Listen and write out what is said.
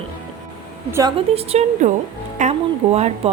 জগদীশচন্দ্র এমন গোয়ার।